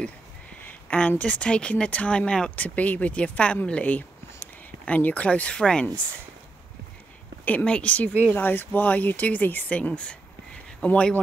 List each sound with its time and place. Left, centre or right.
0.6 s speech: left
7.4 s speech: left
8.3 s speech: left